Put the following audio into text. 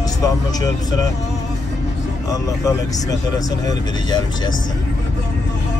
İstanbul Körpüsünə Allah Teala qismət eləsin, hər biri gəlib gəzsin.